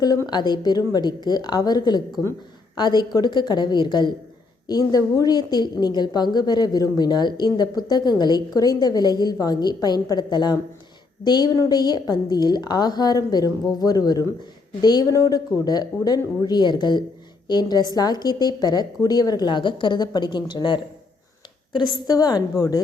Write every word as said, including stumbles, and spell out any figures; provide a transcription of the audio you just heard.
அதை பெறும்படிக்கு அவர்களுக்கும் அதை கொடுக்க கடவீர்கள். இந்த ஊழியத்தில் நீங்கள் பங்கு பெற விரும்பினால் இந்த புத்தகங்களை குறைந்த விலையில் வாங்கி பயன்படுத்தலாம். தேவனுடைய பந்தியில் ஆகாரம் பெறும் ஒவ்வொருவரும் தேவனோடு கூட உடன் ஊழியர்கள் என்ற சிலாக்கியத்தை பெற கூடியவர்களாக கருதப்படுகின்றனர். கிறிஸ்துவ அன்போடு.